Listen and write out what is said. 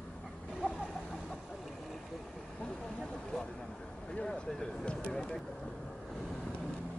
本当はもうちょっとあれなんだよ。いや、大丈夫です。すいません。